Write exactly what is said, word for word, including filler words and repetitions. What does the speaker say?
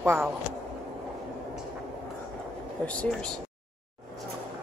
Wow. There's Sears.